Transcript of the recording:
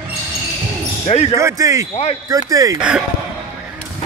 There you go. Good D. White. Good D.